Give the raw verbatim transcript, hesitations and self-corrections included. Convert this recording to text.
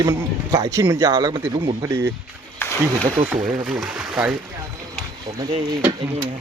มันสายชิ่งมันยาวแล้วมันติดลูกหมุนพอดี พี่เห็นแล้วตัวสวยครับพี่ไซส์ ผมไม่ได้ไอ้นี่ไง